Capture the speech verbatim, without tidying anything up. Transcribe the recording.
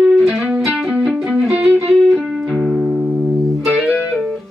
(no speech)